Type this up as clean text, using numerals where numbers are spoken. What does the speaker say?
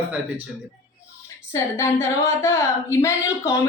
అనిపించింది. సరే, దాని తర్వాత ఇమాన్యుల్ కామెడీ.